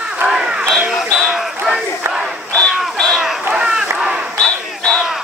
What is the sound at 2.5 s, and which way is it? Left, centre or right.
Crow, centre.